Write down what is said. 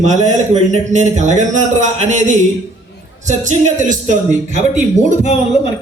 హిమాలయాలకు వెళ్ళినట్టు నేను కలగన్నాను రా అనేది సత్యంగా తెలుస్తోంది. కాబట్టి ఈ మూడు భావంలో మనకి.